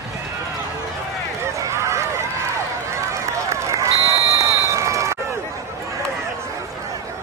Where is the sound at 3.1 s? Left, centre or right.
Right.